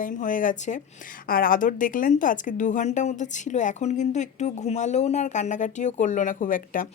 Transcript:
Time হয়ে গেছে। আর আদর দেখলেন তো আজকে 2 ঘন্টা মতো ছিল, এখন কিন্তু একটু ঘুমালোও না আর কান্নাকাটিও করলো না খুব একটা।